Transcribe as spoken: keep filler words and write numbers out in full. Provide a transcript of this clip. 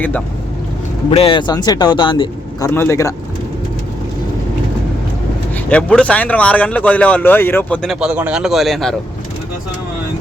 ఇద్దాం. ఇప్పుడే సన్సెట్ అవుతుంది కర్నూలు దగ్గర. ఎప్పుడు సాయంత్రం ఆరు గంటలకు వదిలేవాళ్ళు, ఈరోజు పొద్దున్నే పదకొండు గంటలకు వదిలేసినారు. అందుకోసమే మనం.